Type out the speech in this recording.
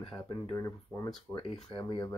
Happened during a performance for a family event.